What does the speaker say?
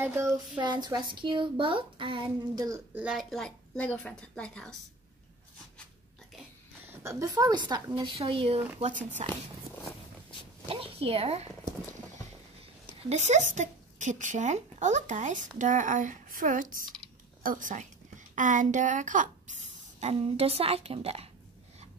Lego Friends Rescue Boat and the Lego Friends Lighthouse. Okay, but before we start, I'm going to show you what's inside. In here, this is the kitchen. Oh look guys, there are fruits. Oh, sorry. And there are cups. And there's some ice cream there.